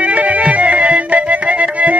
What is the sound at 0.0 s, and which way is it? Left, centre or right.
Music, right.